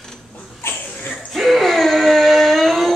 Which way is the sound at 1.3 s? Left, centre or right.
Centre.